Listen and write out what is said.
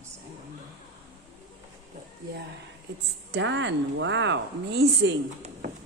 I wonder. But yeah, it's done. Wow, amazing.